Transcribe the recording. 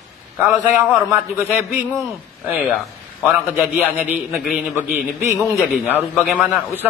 Kalau saya hormat juga saya bingung. Iya. Orang kejadiannya di negeri ini begini, bingung jadinya harus bagaimana. Wis.